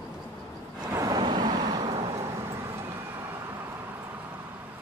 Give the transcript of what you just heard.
(no speech)